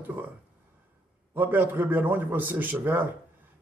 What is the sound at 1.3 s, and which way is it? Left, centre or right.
Speech, right.